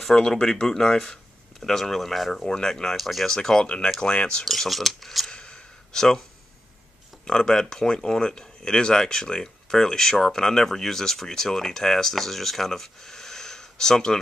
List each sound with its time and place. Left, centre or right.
0.0 s speech: centre
2.3 s speech: centre
3.0 s speech: centre
3.3 s speech: centre
3.6 s speech: left
4.5 s speech: centre
5.3 s a sound: left
5.9 s speech: centre
7.2 s speech: centre